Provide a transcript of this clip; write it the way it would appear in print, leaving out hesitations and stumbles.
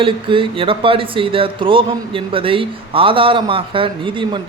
எடப்பாடி செய்த துரோகம் என்பதை ஆதாரமாக நீதிமன்றம்.